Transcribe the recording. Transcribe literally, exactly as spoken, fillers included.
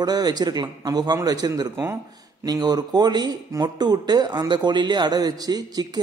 வச்சிருக்கலாம், நம்ம ஃபார்மில் வச்சுருந்துருக்கோம். நீங்கள் ஒரு கோழி மொட்டு விட்டு அந்த கோழிலேயே அடை வச்சு சிக்கு.